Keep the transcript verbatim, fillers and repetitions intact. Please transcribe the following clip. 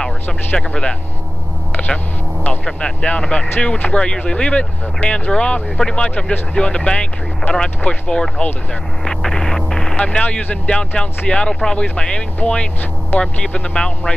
So I'm just checking for that. Gotcha. I'll trim that down about two, which is where I usually leave it. Hands are off, pretty much. I'm just doing the bank. I don't have to push forward and hold it there. I'm now using downtown Seattle probably as my aiming point, or I'm keeping the mountain right.